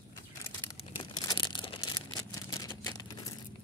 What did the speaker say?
(no speech)